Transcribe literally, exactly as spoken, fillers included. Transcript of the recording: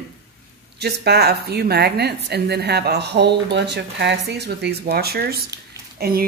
Just buy a few magnets and then have a whole bunch of passies with these washers, and you